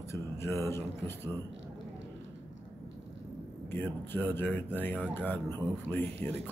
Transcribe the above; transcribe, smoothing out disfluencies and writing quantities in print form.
To the judge, I'm supposed to give the judge everything I got, and hopefully it'll.